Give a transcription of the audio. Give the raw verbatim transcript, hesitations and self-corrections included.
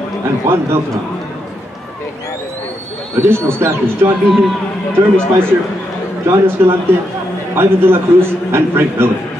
And Juan Beltran. Additional staff is John Meehan, Jeremy Spicer, John Escalante, Ivan De La Cruz, and Frank Miller.